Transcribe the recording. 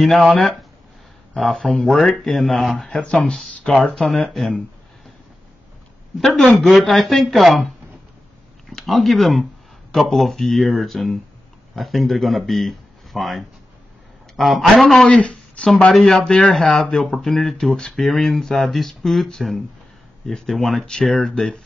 On it from work, and had some scars on it, and they're doing good. I think I'll give them a couple of years, and I think they're gonna be fine. I don't know if somebody out there had the opportunity to experience these boots, and if they want to share their